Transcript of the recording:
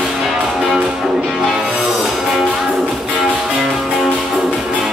(no speech)